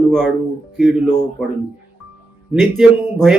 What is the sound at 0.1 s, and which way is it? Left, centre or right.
Speech, centre.